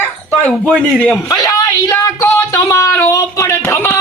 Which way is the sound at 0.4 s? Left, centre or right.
Centre.